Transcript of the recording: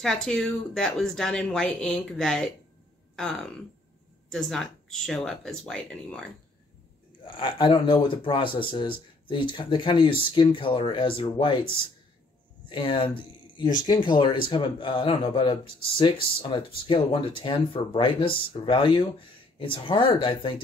Tattoo that was done in white ink that does not show up as white anymore. I don't know what the process is. They kind of use skin color as their whites, and your skin color is kind of, I don't know, about a 6 on a scale of 1 to 10 for brightness or value. It's hard, I think,